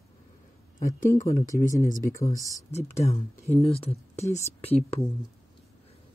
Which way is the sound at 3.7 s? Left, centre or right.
Left.